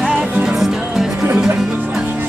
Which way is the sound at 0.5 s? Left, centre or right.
Centre.